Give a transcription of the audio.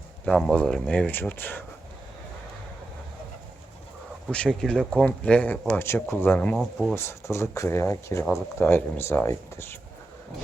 Lambaları mevcut. Bu şekilde komple bahçe kullanımı bu satılık veya kiralık dairemize aittir.